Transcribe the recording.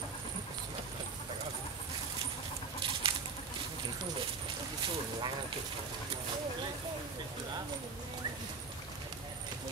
គេសួរឡាគេ។